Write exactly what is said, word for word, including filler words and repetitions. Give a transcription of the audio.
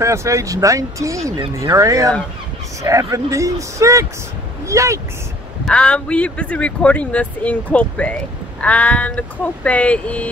Past age nineteen, and here I am, seventy-six. Yikes! Um, we're busy recording this in Kalk Bay, and Kalk Bay.